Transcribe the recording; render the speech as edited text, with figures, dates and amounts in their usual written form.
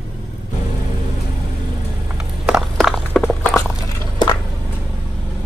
(no speech)